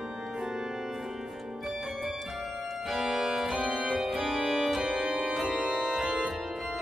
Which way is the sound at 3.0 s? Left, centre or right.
Centre.